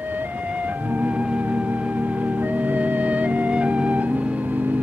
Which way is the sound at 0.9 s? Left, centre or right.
Right.